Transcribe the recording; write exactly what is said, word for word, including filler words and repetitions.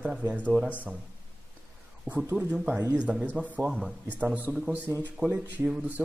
Através da oração. O futuro de um país, da mesma forma, está no subconsciente coletivo do seu.